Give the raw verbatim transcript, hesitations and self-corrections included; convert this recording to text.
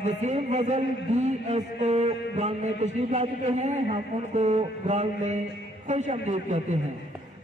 Wasim Fazal D S O ground में तशरीफ ला चुके हैं। हम उनको ग्राउंड में खुश आमदीद कहते हैं।